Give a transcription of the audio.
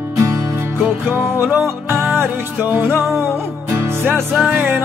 心ある人の支え。